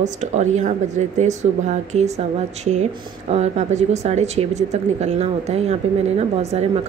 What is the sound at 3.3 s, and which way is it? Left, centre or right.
Speech, right.